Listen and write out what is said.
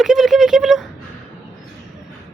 খেয়ে ফেলো, খেয়ে ফেলো, খেয়ে ফেলো।